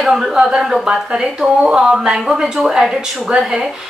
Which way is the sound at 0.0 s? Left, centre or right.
Centre.